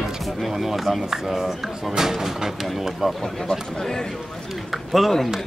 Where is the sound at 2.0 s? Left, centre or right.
Centre.